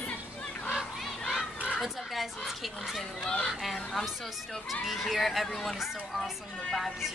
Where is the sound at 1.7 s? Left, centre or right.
Centre.